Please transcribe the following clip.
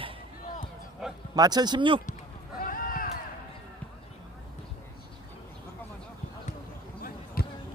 마천 16.